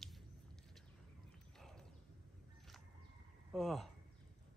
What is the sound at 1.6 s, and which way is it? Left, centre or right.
Horse, centre.